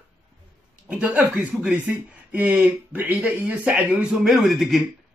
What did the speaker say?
Intood afka isku gelisay Biciide iyo Sacad Yoonis oo meel wada degan.